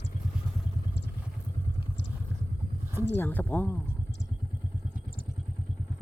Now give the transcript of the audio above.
มีหยังซะบ่